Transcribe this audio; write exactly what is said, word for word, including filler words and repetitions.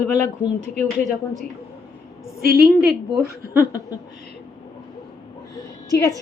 সকালবেলা ঘুম থেকে উঠে যখন সিলিং দেখবো, ঠিক আছে।